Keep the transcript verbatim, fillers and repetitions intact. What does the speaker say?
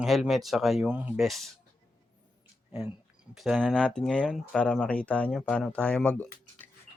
Helmet saka yung vest. Ayan. Umpisa na natin ngayon para makita nyo paano tayo mag.